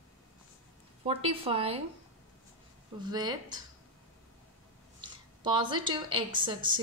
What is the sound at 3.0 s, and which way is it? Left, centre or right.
Speech, centre.